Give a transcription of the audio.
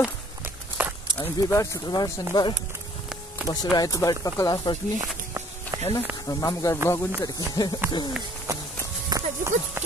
अनि बिहिबार, शुक्रबार, शनिबार बसेर आइतबार टक्क लाएर फर्किने होइन। मामु घर भ्लग पनि छ।